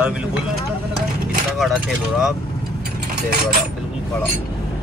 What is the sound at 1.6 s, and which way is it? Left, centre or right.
Speech, centre.